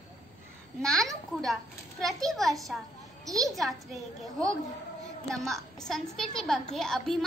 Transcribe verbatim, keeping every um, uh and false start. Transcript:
ನಾನು ಕೂಡ ಪ್ರತಿ ವರ್ಷ ಈ ಜಾತ್ರೆಗೆ ಹೋಗಿ ನಮ್ಮ ಸಂಸ್ಕೃತಿ ಬಗ್ಗೆ ಅಭಿಮಾನ.